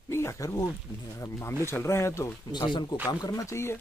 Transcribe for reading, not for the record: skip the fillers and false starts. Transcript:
नहीं, अगर वो मामले चल रहे हैं तो शासन को काम करना चाहिए।